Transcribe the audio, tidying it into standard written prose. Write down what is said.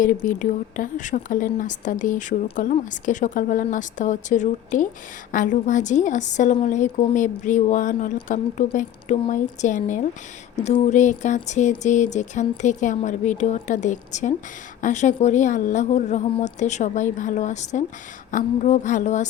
এর ভিডিওটা সকালের নাস্তা দিয়ে শুরু করলাম। আজকে সকালবেলা নাস্তা হচ্ছে রুটি, আলু ভাজি। আসসালামু আলাইকুম everyone, welcome to back to my channel. দূরে কাছে যে যেখান থেকে আমার ভিডিওটা দেখছেন, আশা করি আল্লাহর রহমতে সবাই ভালো আছেন, আমরাও ভালো আছি।